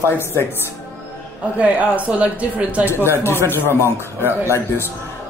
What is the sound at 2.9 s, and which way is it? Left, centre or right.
Speech, left.